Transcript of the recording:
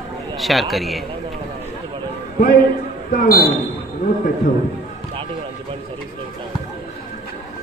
Share करिए। 5-7, no touch out. Starting ஒரு 5 point சர்வீஸில் விட்டாங்க.